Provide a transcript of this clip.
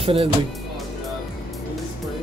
Definitely.